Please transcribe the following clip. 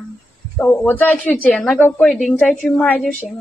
我再去捡那个桂林，再去卖就行了。